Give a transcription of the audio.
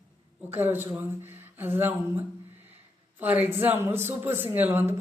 உட்கார வச்சுருவாங்க. அதுதான் உண்மை. For example, super சிங்கரில் வந்து.